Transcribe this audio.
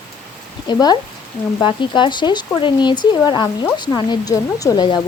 এবার বাকি কাজ শেষ করে নিয়েছি, এবার আমিও স্নানের জন্য চলে যাব।